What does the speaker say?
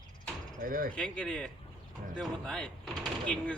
ไปเลย แข็งเกเรแต่ว่าตายเก่ง